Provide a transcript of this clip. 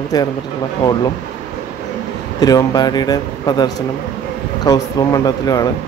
ചേർന്നിട്ടുള്ള ഹാളിലും തിരുവമ്പാടിയുടെ പ്രദർശനം കൗസ്തുഭ മണ്ഡപത്തിലുമാണ്.